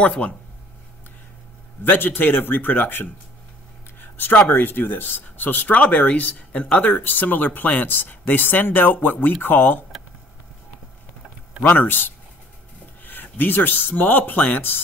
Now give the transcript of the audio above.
Fourth one, vegetative reproduction. Strawberries do this. So strawberries and other similar plants, they send out what we call runners. These are small plants.